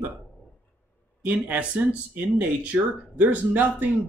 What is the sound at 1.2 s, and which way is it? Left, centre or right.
Speech, right.